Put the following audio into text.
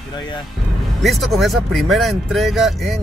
Listo con esa primera entrega en